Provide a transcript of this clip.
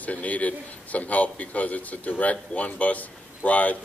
Needed some help because it's a direct one bus ride.